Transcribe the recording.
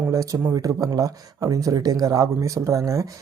உங்களை சும்மா விட்டுருப்பாங்களா அப்படின்னு சொல்லிட்டு எங்கள் ராகுமே சொல்கிறாங்க.